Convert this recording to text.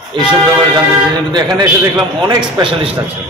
এইসব ব্যাপারে জানতে চেয়েছিলাম, কিন্তু এখানে এসে দেখলাম অনেক স্পেশালিস্ট আছে।